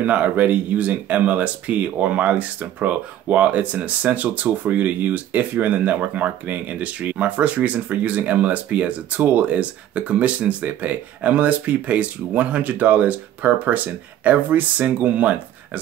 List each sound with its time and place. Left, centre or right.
0.0 s speech: right